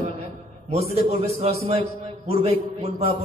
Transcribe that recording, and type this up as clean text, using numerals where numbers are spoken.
মসজিদে প্রবেশ করার সময় পূর্বে কোন পা?